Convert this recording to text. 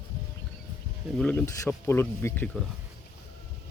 এগুলো কিন্তু সব প্লট বিক্রি করা।